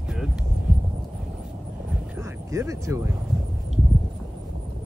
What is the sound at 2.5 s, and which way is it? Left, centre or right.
Speech, centre.